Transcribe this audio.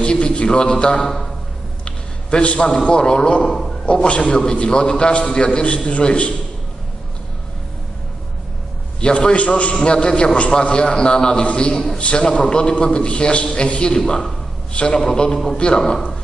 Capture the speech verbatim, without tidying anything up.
Ποικιλότητα παίζει σημαντικό ρόλο, όπως η βιοποικιλότητα, στη διατήρηση της ζωής. Γι' αυτό ίσως μια τέτοια προσπάθεια να αναδειχθεί σε ένα πρωτότυπο επιτυχές εγχείρημα, σε ένα πρωτότυπο πείραμα.